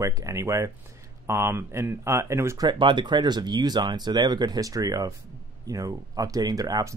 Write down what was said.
Quick anyway. And it was by the creators of Youzign, so they have a good history of, you know, updating their apps.